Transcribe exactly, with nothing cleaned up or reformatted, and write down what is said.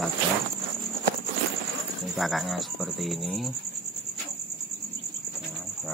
Ini kakaknya seperti ini. Ya.